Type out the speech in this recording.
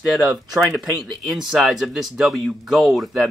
of trying to paint the insides of this W gold, if that